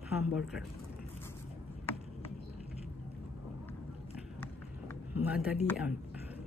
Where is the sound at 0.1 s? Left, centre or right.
Centre.